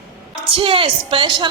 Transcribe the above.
সবচেয়ে স্পেশাল।